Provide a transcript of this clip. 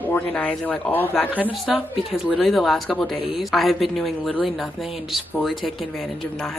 Organizing, like all of that kind of stuff, because literally the last couple days I have been doing literally nothing and just fully taking advantage of not